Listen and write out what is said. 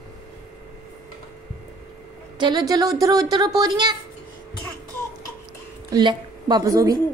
चलो चलो उतरो उतरो पौड़ियाँ। ले वापस हो गई।